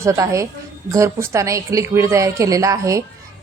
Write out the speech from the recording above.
पुसत आहे. घर पुसताना एक लिक्विड तयार केलेलं आहे.